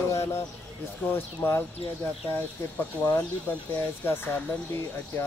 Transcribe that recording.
है ना, इसको इस्तेमाल किया जाता है। इसके पकवान भी बनते हैं, इसका सालन भी, अचार।